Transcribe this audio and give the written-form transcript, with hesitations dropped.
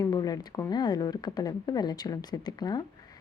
பவுல் எடுத்துக்கோங்க. அதில் ஒரு கப் அளவுக்கு வெள்ளைச்சோளம் சேர்த்துக்கலாம்.